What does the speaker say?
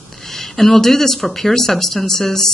And we'll do this for pure substances.